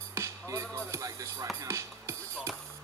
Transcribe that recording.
Yeah, it goes like this right here.